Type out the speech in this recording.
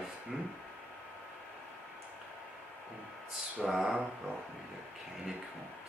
Und zwar brauchen wir hier keine Konten.